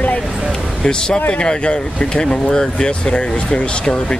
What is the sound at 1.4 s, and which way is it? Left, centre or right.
Speech, left.